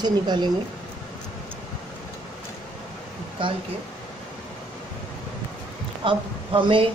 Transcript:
से निकालेंगे, निकाल के अब हमें।